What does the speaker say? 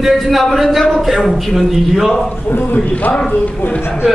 내지 나무는 자고 깨웃기는 일이요. 도둑이 말을 도둑.